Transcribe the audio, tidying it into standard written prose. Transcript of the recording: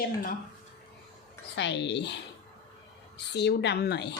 มเนาะ ใส่ ซีอิ๊วดำหน่อย